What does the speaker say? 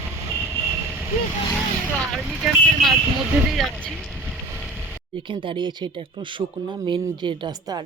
তো আর্মি ক্যাম্পের মধ্যে দিয়ে যাচ্ছি। যেখানে দাঁড়িয়েছে এটা এখন শুকনা মেন যে রাস্তা।